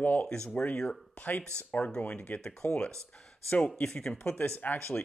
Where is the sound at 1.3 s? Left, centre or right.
Left.